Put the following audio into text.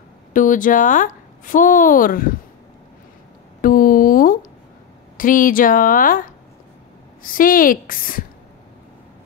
2 ja 4, 2 3 ja 6.